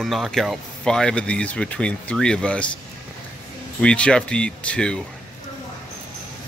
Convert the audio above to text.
Knock out 5 of these between 3 of us. We each have to eat 2.